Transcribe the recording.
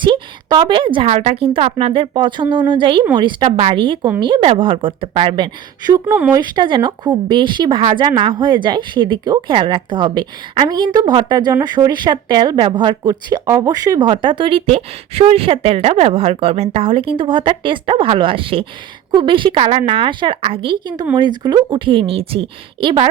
তবে ঝালটা কিন্তু আপনাদের পছন্দ অনুযায়ী মরিচটা বাড়িয়ে কমিয়ে ব্যবহার করতে পারবেন। শুকনো মরিচটা যেন খুব বেশি ভাজা না হয়ে যায় সেদিকেও খেয়াল রাখতে হবে। আমি কিন্তু ভর্তার জন্য সরিষার তেল ব্যবহার করছি। অবশ্যই ভর্তা তৈরিতে সরিষার তেলটা ব্যবহার করবেন, তাহলে কিন্তু ভর্তার টেস্টটা ভালো আসে। খুব বেশি কালার না আসার আগেই কিন্তু মরিচগুলো উঠিয়ে নিয়েছি। এবার